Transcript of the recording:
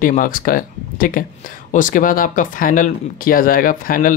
Marks का है, ठीक है। उसके बाद आपका फाइनल किया जाएगा। फाइनल।